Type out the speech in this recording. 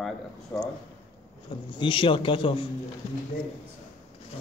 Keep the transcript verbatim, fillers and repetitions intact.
بعد اكو سؤال؟ Facial cut off.